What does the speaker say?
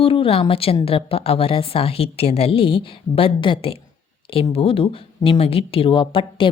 ರಾಮಚಂದ್ರಪ್ಪ ಅವರ ಸಾಹಿತ್ಯದಲ್ಲಿ ಬದ್ಧತೆ ಎಂಬುದು ನಿಮಗಿಟ್ಟಿರುವ ಪಠ್ಯ.